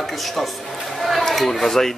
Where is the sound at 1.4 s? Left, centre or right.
Centre.